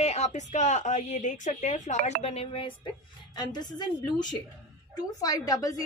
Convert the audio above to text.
आप इसका ये देख सकते हैं, फ्लावर्स बने हुए हैं इस पे। And this is in blue shade, 2500।